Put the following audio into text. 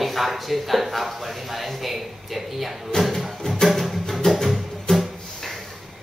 ครับ ชื่อกันครับ วันนี้มาเล่นเพลงเจ็บที่ยังรู้สึกครับ